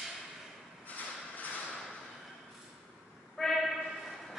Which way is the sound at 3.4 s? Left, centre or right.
Centre.